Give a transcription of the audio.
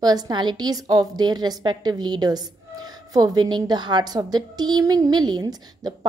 Personalities of their respective leaders. For winning the hearts of the teeming millions, the